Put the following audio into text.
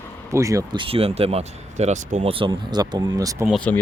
Później odpuściłem temat, teraz z pomocą.